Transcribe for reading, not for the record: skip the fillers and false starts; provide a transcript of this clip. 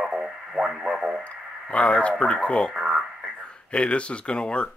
Wow, that's pretty cool. Hey, this is going to work.